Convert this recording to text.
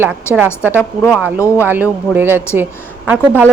লাগছে রাস্তাটা, পুরো আলো আলো ভরে গেছে। আর খুব ভালো।